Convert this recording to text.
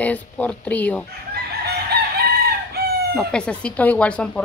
Es por trío. Los pececitos igual son por